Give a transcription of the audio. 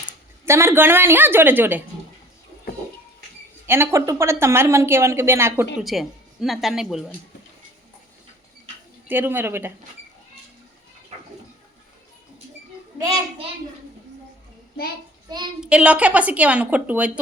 તમારે ગણવાની હા જોડે જોડે. એને ખોટું પડે તો તમારે મને કહેવાનું કે બેન, આ ખોટું છે. ના, તાર નહીં બોલવાનું. તેરું મેરો બેટા. બે, બે, બે. એ લખે પછી કહેવાનું ખોટું હોય તો.